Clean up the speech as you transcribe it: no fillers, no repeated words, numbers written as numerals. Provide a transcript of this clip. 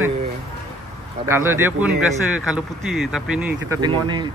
Color dia pun biasa color putih, tapi ni kita tengok ni.